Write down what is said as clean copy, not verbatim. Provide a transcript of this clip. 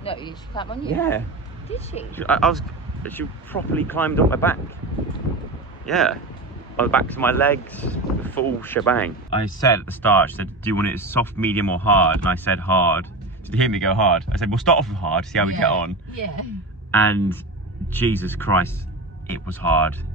No, did she climb on you? Yeah. Did she? She properly climbed up my back. Yeah. On the backs of my legs, the full shebang. I said at the start, she said, do you want it soft, medium or hard? And I said hard. Did you hear me go hard? I said, we'll start off with hard, see how we get on. And Jesus Christ, it was hard.